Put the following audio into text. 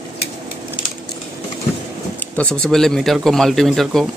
तो सबसे पहले मीटर को, मल्टीमीटर को।